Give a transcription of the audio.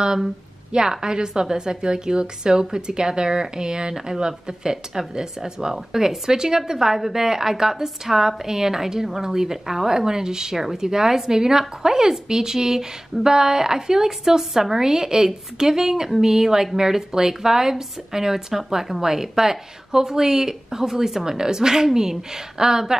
Yeah, I just love this. I feel like you look so put together and I love the fit of this as well. Okay, switching up the vibe a bit, I got this top and I didn't want to leave it out. I wanted to share it with you guys. Maybe not quite as beachy, but I feel like still summery. It's giving me like Meredith Blake vibes. I know it's not black and white, but hopefully someone knows what I mean. But